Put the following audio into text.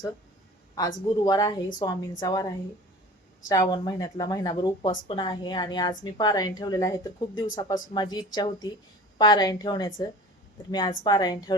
आज गुरुवार आहे, स्वामींचा वार आहे, श्रावण महिन्यातला महिनाभर उपवास पण आहे आणि आज मी पारायण ठेवलेलं आहे. तर खूप दिवसापासून माझी इच्छा होती पारायण ठेवण्याचं, तर मी आज पारायण ठेवलं.